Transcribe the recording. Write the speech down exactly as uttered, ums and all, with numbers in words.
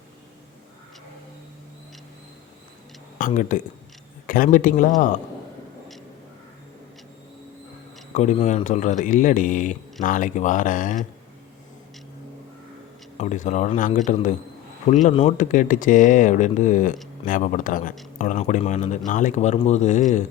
அங்கிட்டு கிளம்பிட்டிங்களா? குடிமகன் சொல்கிறாரு, இல்லடி நாளைக்கு வாரேன் அப்படி சொல்ல உடனே அங்கிட்டு இருந்து ஃபுல்லாக நோட்டு கேட்டுச்சே அப்படின்ட்டு ஞாபகப்படுத்துகிறாங்க. உடனே குடிமகன் வந்து நாளைக்கு வரும்போது.